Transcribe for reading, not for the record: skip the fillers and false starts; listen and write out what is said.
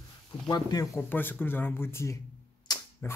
Pour pouvoir bien comprendre ce que nous allons vous dire.